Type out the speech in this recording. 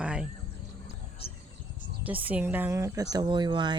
าย จะเสียงดังก็จะโวยวาย